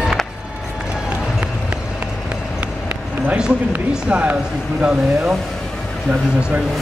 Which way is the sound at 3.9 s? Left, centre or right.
Centre.